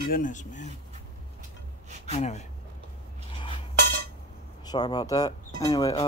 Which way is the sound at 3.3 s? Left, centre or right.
Centre.